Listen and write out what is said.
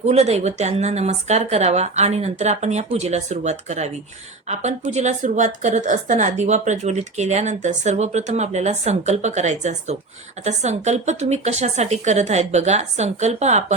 कुलदैवत्यांना नमस्कार करावा आणि नंतर आपण या पूजेला सुरुवात करावी. आपण पूजेला सुरुवात करत असताना दिवा प्रज्वलित केल्यानंतर सर्वप्रथम आपल्याला संकल्प करायचा असतो. आता संकल्प तुम्ही कशासाठी करत आहेत बघा. संकल्प आपण